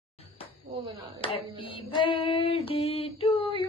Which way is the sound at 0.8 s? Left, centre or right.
Centre.